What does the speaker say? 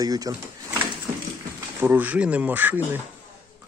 Дають он пружини, машини.